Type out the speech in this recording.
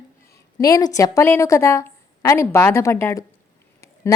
నేను చెప్పలేను కదా అని బాధపడ్డాడు.